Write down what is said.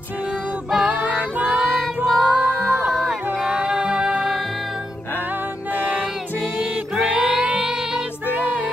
To bar my border, an empty grave is there.